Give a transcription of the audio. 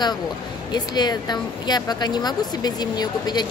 Если там я пока не могу себе зимнюю купить.